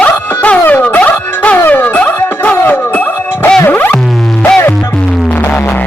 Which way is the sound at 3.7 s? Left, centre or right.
Left.